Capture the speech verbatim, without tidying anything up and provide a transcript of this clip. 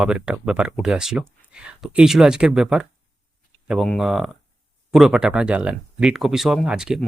একটা ব্যাপার উঠে আসছিল। তো এই ছিল আজকের ব্যাপার এবং পুরো ব্যাপারটা আপনারা জানলেন রিট কপি সহ এবং আজকে।